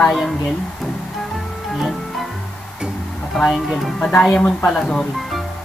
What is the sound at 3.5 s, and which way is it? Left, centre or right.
Speech, centre.